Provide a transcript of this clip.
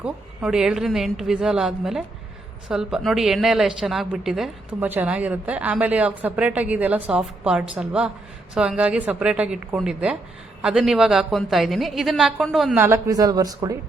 ನೋಡಿ, 7ರಿಂದ 8 ವಿಸಲ್ ಆದಮೇಲೆ ಸ್ವಲ್ಪ ನೋಡಿ, ಎಣ್ಣೆ ಎಲ್ಲ ಎಷ್ಟು ಚೆನ್ನಾಗಿ ಬಿಟ್ಟಿದೆ, ತುಂಬ ಚೆನ್ನಾಗಿರುತ್ತೆ. ಆಮೇಲೆ ಇವಾಗ ಸಪ್ರೇಟಾಗಿ ಇದೆಲ್ಲ ಸಾಫ್ಟ್ ಪಾರ್ಟ್ಸ್ ಅಲ್ವಾ, ಸೊ ಹಂಗಾಗಿ ಸಪ್ರೇಟಾಗಿ ಇಟ್ಕೊಂಡಿದ್ದೆ. ಅದನ್ನ ಇವಾಗ ಹಾಕ್ಕೊತಾ ಇದ್ದೀನಿ. ಇದನ್ನು ಹಾಕ್ಕೊಂಡು ಒಂದು 4 ವಿಸಲ್ ಬರ್ಸ್ಕೊಳ್ಳಿ.